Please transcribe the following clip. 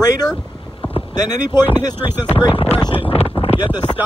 Greater than any point in history since the Great Depression, yet the stock